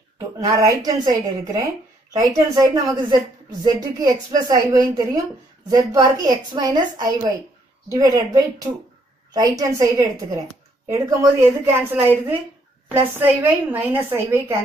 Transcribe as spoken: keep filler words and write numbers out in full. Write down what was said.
two. நான் right hand side எடுக்கிறேன். Right hand side நமக்கு ஜெட் ஜெட்டுக்கு எக்ஸ் பிளஸ் ஐஒய்னு தெரியும், jet park x minus iy divided by two. Right hand side எடுத்துக்கிறேன். எடுக்கும்போது எது கேன்சல் ஆயிருது? Plus iy minus iy.